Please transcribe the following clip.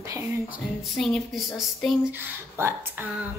Parents and seeing if this is things, but.